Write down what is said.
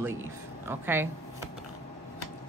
Leave, okay?